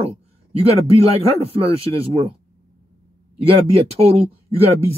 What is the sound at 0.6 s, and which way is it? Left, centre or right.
Speech, right.